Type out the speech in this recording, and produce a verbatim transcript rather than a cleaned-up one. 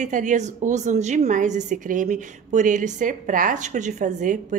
Confeitarias usam demais esse creme por ele ser prático de fazer, por